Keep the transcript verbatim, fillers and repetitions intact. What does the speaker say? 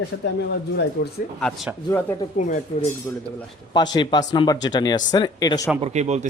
এর সাথে আমি আবার জোড়াই করছি। আচ্ছা। জোড়াতে একটু কমে একটু রেট বলে দেবো লাস্টে। পাশে পাঁচ নাম্বার যেটা নিয়ে আসছেন, এটা সম্পর্কে বলতে।